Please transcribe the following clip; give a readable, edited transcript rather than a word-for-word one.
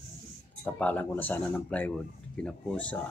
Tapalan ko na sana ng plywood. Kinapos.